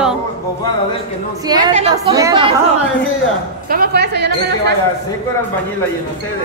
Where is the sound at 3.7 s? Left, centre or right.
Right.